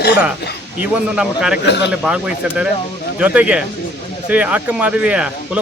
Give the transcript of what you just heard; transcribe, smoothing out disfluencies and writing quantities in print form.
ಕೂಡ ಈ ಒಂದು ನಮ್ಮ ಕಾರ್ಯಕ್ರಮದಲ್ಲಿ ಭಾಗವಹಿಸಿದ್ದಾರೆ. ಜೊತೆಗೆ ಶ್ರೀ ಅಕ್ಕ ಮಾದೇವಿಯ ಕುಲ.